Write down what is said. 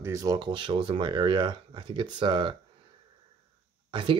These local shows in my area. I think it's